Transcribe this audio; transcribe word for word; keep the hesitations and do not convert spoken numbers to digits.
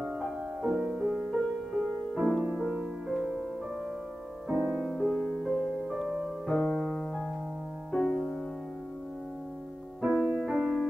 (no speech)